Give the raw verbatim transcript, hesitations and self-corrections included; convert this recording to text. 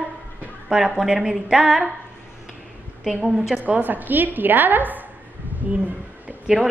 Para ponerme a editar. Tengo muchas cosas aquí tiradas y quiero.